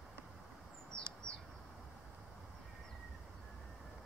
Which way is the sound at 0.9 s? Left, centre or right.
Right.